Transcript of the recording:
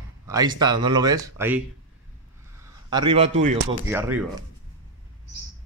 Ahí está, ¿no lo ves? Ahí. Arriba tuyo, Coqui, arriba.